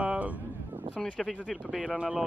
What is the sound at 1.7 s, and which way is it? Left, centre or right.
Speech, centre.